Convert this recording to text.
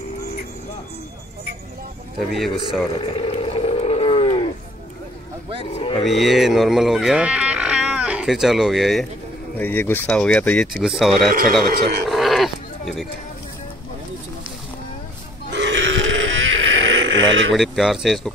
तभी ये गुस्सा हो रहा था। अभी ये नॉर्मल हो गया, फिर चालू हो गया ये। ये गुस्सा हो गया तो ये गुस्सा हो रहा है छोटा बच्चा। ये देखिए मालिक बड़े प्यार से इसको।